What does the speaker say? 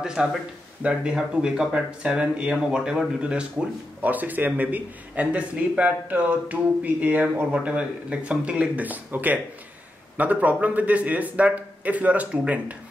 This habit that they have to wake up at 7 a.m. or whatever due to their school, or 6 a.m. maybe, and they sleep at 2 p.m. or whatever, like something like this. Okay. Now the problem with this is that if you are a student,